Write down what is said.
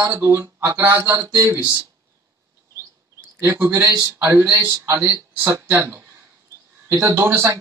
2 11,023, एक उभी रेष, आडवी रेष आणि 97. इथं दोन संख्या.